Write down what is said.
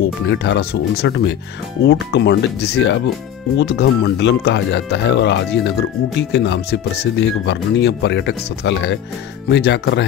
Pope ने 1859 में ऊट कमंड, जिसे अब ऊतघम मंडलम कहा जाता है और आज ये नगर ऊटी के नाम से प्रसिद्ध एक वर्णनीय पर्यटक स्थल है, में जाकर।